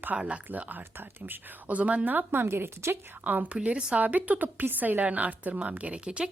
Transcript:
Parlaklığı artar demiş. O zaman ne yapmam gerekecek? Ampulleri sabit tutup pil sayılarını arttırmam gerekecek.